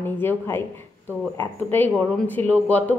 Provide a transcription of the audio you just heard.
নিজেও খাই। তো এতটাই গরম ছিল গত।